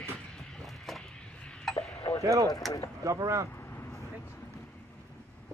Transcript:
Kettle, jump around.